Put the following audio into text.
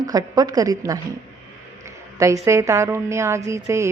खटपट करीत नाही. तैसे तारुण्य आजीचे.